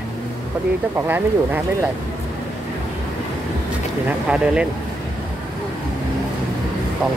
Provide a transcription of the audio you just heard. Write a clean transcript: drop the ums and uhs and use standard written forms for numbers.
พอดีเจ้าของร้านไม่อยู่นะฮะไม่เป็นไร นี่นะพาเดินเล่น กล่อง